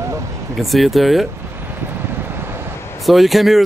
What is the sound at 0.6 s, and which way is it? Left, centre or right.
Speech, centre.